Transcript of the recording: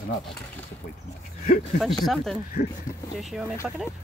Enough. I think just simply too much. Bunch of something. Do you want me a pocket knife?